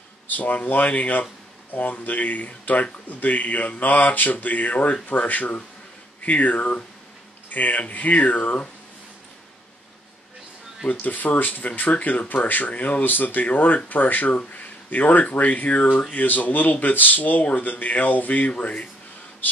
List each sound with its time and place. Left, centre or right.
0.3 s speech: left
10.9 s speech: left